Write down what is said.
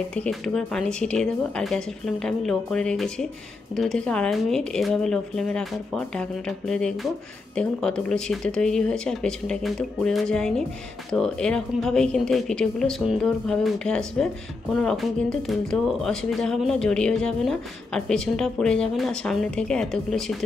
থেকে একটু করে পানি ছিটিয়ে দেবো। আর গ্যাসের ফ্লেমটা আমি লো করে রেখেছি। 2 থেকে 2.5 মিনিট এভাবে লো ফ্লেমে রাখার পর ঢাকনাটা খুলে দেখব। দেখুন কতগুলো ছিদ্র তৈরি হয়েছে আর পেছনটা কিন্তু পুড়েও যায়নি। তো এরকমভাবেই কিন্তু এই পিঠেগুলো সুন্দরভাবে উঠে আসবে, কোনো রকম কিন্তু তুলতেও অসুবিধা হবে না, জড়িয়েও যাবে না, আর পেছনটা পুড়ে যাবে না, আর সামনে থেকে এতগুলো ছিদ্র।